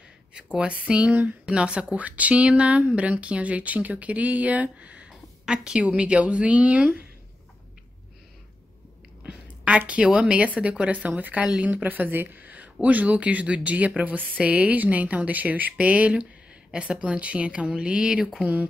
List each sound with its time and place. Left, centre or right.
0.3 s speech: centre
9.2 s a woman's voice: right